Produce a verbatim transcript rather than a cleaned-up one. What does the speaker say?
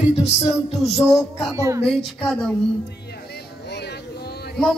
Espírito Santo usou cabalmente cada um.